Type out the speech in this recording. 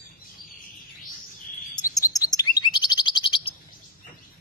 (no speech)